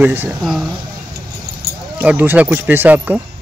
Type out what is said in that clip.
वजह से। हाँ। और दूसरा कुछ पेशा आपका?